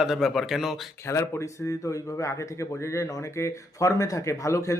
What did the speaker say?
আলাদা ব্যাপার। কেন খেলার পরিস্থিতি তো ওইভাবে আগে থেকে বোঝা যায় না, অনেকে ফর্মে থাকে, ভালো খেলতে।